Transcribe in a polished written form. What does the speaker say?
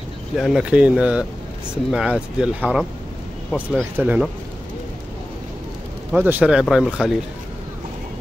لأن كاين سماعات ديال الحرم واصلين حتى لهنا. وهذا شارع إبراهيم الخليل.